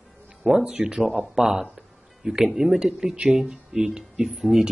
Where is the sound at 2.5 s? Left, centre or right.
Centre.